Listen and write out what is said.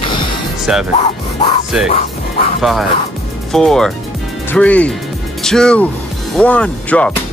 7, 6, 5, 4, 3, 2, 1. Drop.